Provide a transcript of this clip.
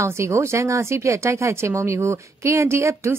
ကောင်စီကို ရန်ကာစီးပြတ်တိုက်ခိုက်ချေမှုန်းမည်ဟု KNDF ဒု